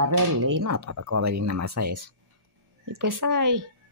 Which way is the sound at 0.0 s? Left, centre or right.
Right.